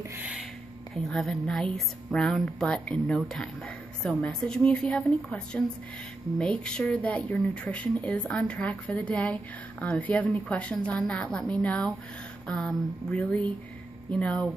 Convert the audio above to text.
And you'll have a nice round butt in no time. So message me if you have any questions. Make sure that your nutrition is on track for the day. If you have any questions on that, let me know. Really, you know,